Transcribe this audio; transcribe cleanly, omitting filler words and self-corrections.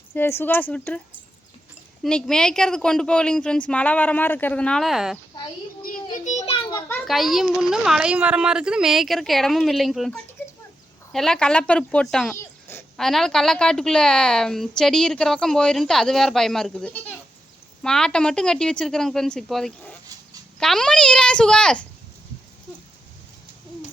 சரி சுகாஸ் விட்டுரு. இன்னைக்கு மேய்க்கிறது கொண்டு போகலைங்க ஃப்ரெண்ட்ஸ். மழை வர மாதிரி இருக்கிறதுனால கையும் புண்ணு மழையும் வர மாதிரி இருக்குது. மேய்க்கிறதுக்கு இடமும் இல்லைங்க ஃப்ரெண்ட்ஸ். எல்லாம் கடலப்பருப்பு போட்டாங்க. அதனால கடலக்காட்டுக்குள்ளே செடி இருக்கிற பக்கம் போயிருன்ட்டு அது வேறு பயமாக இருக்குது. மாட்டை மட்டும் கட்டி வச்சிருக்கிறேங்க ஃப்ரெண்ட்ஸ் இப்போதைக்கு. கம்மனி இரா சுகாஸ்.